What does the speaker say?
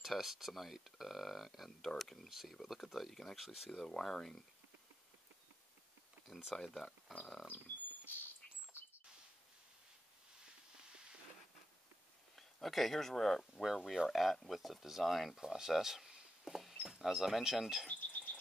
Test tonight in the dark and see. But look at that, you can actually see the wiring inside that. Okay, here's where we are at with the design process. As I mentioned,